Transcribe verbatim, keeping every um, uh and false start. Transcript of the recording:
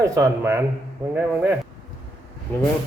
ยสอนหมานเบิ่งได้เบิ่งได้ นี่เบิ่ง